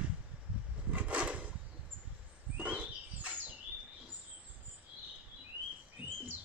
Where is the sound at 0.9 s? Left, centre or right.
Right.